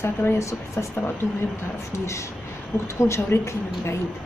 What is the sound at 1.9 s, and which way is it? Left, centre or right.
A man's voice, left.